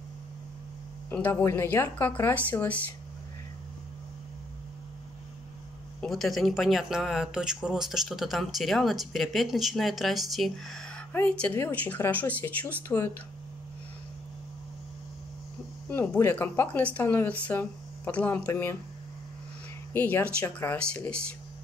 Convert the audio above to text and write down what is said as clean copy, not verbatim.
Довольно ярко окрасилась. Вот эта непонятная точку роста что-то там теряла, теперь опять начинает расти. А эти две очень хорошо себя чувствуют. Ну, более компактные становятся под лампами и ярче окрасились.